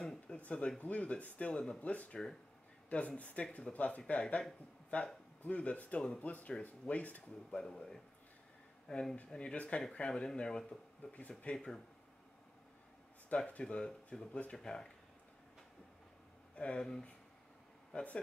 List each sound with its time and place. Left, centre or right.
0.0 s a sound: centre
0.4 s speech: left
1.5 s speech: centre
1.8 s speech: left
5.4 s speech: left
7.5 s speech: centre
8.9 s speech: centre
11.5 s speech: centre
13.3 s speech: left
16.5 s speech: centre